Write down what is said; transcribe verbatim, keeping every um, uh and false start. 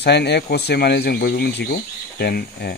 Sin A cos A माने जों बयबो मिथिगौ tan A।